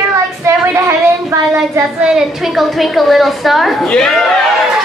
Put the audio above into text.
Like Stairway to Heaven by Led Zeppelin and Twinkle Twinkle Little Star? Yeah!